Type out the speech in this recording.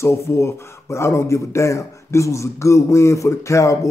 So forth, but I don't give a damn. This was a good win for the Cowboys.